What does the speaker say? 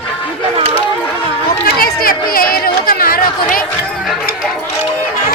ఒక్కటే స్టెప్ చేయరు, ఒక మారకురే.